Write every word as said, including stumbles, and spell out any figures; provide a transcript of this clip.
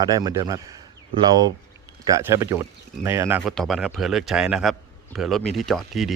ได้เหมือนเดิมนะครับ เรา กะใช้ประโยชน์ในอนาคตต่อไปนะครับเผื่อเลิกใช้นะครับเผื่อรถมีที่จอดที่ดี